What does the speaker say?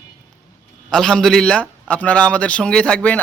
আলহামদুলিল্লাহ, আপনারা আমাদের সঙ্গেই থাকবেন।